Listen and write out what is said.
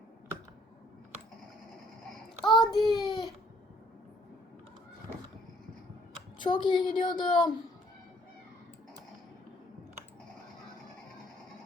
Hadi. Çok iyi gidiyordum.